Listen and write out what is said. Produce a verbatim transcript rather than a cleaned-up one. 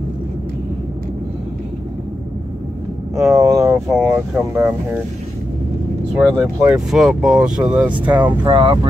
I don't know if I want to come down here. It's where they play football, so that's town property.